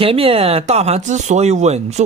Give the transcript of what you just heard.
前面大盘之所以稳住。